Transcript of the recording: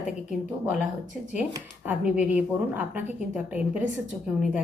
থেকে কিন্তু বলা হচ্ছে যে আপনি বেরিয়ে পড়ুন। আপনাকে কিন্তু একটা এমপ্রেসের চোখে উনি।